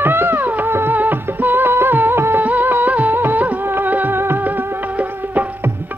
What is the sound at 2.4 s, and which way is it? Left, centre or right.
Music, right.